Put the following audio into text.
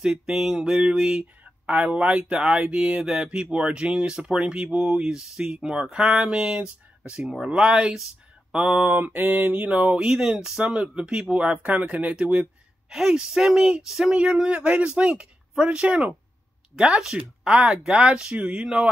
Thing, literally. I like the idea that people are genuinely supporting people. You see more comments, I see more likes. And you know, even some of the people I've kind of connected with, hey, send me your latest link for the channel. Got you. I got you. You know,